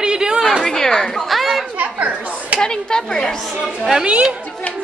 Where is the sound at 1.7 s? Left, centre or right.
Right.